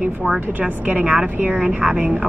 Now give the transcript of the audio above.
Looking forward to just getting out of here and having a